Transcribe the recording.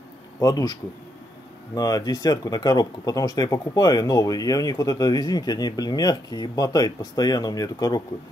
Подушку на десятку, на коробку, потому что я покупаю новые, и у них вот эта резинки, они, блин, мягкие и мотают постоянно у меня эту коробку.